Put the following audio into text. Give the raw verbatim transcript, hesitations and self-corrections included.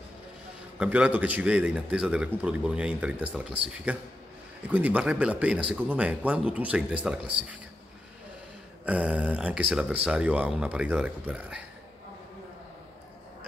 Un campionato che ci vede in attesa del recupero di Bologna-Inter in testa alla classifica, e quindi varrebbe la pena, secondo me, quando tu sei in testa alla classifica, eh, anche se l'avversario ha una partita da recuperare.